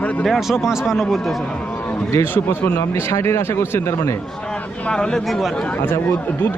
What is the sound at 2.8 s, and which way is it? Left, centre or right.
Speech, left.